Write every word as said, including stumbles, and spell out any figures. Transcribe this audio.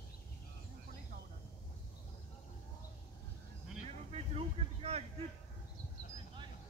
Hier een beetje de hoek in te krijgen, diep.